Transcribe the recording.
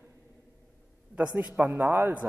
das nicht banal